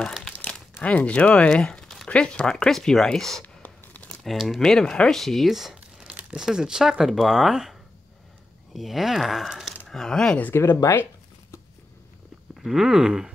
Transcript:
I enjoy crispy rice and made of Hershey's. This is a chocolate bar. Yeah. All right, let's give it a bite. Mmm.